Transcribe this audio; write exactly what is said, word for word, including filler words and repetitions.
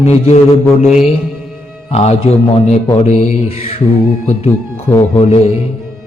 নিজের বলে, আজও মনে পড়ে সুখ দুঃখ হলে।